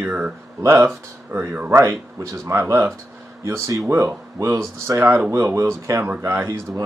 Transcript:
Your left, or your right, which is my left, you'll see Will. Say hi to Will. Will's the camera guy. He's the one.